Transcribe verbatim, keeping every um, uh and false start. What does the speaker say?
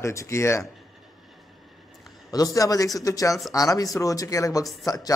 हो चुकी है। और दोस्तों यहाँ पर देख सकते हो चैनल्स आना भी शुरू हो चुके हैं, लगभग।